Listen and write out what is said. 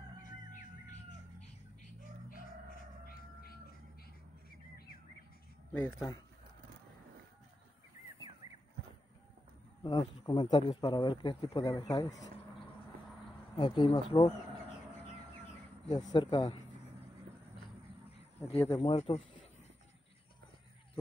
Ahí está. Hagan sus comentarios para ver qué tipo de abeja es. Aquí hay más flor. Ya se acerca el Día de Muertos.